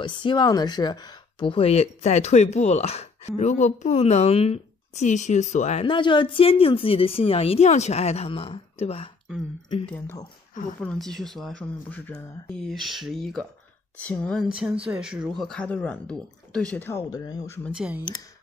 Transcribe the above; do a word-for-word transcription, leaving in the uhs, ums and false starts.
我希望的是不会再退步了。如果不能继续所爱，那就要坚定自己的信仰，一定要去爱他嘛，对吧？嗯嗯，点头。如果不能继续所爱，说明不是真爱。第十一个，请问千岁是如何开的软度？对学跳舞的人有什么建议？